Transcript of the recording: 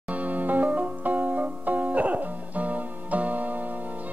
(no speech)